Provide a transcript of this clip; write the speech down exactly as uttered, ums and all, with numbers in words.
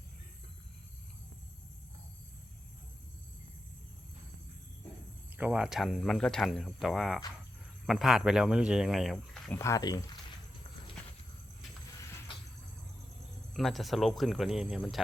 ก็ว่าชันมันก็ชันอยู่ครับ แต่ว่า มันพลาดไปแล้วไม่รู้จะยังไงครับ ผมพลาดเอง น่าจะ slope ขึ้นกว่านี้เนี่ยมันชัน